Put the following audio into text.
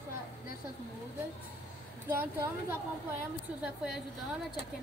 Dessas mudas. Plantamos, acompanhamos, o tio Zé foi ajudando, a tia.